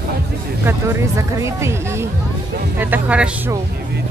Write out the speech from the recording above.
Которые закрыты, и это хорошо.